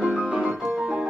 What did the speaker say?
(no speech)